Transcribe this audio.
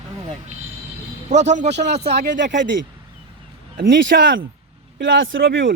প্রথম ঘোষণা আছে, আগে দেখাই দিই। নিশান প্লাস রবিউল।